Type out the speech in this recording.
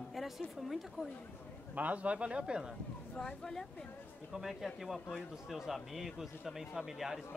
Era assim, foi muita correria. Mas vai valer a pena. Vai valer a pena. E como é que é ter o apoio dos teus amigos e também familiares para